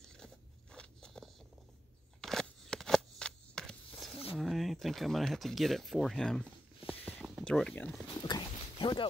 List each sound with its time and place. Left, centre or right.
0.0 s crunch: centre
2.2 s scissors: centre
4.4 s speech: centre
6.9 s a sound: centre
7.4 s speech: centre
8.2 s clip-clop: centre